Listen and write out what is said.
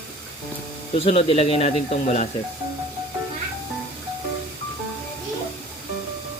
Susunod, ilagay natin tong molasses.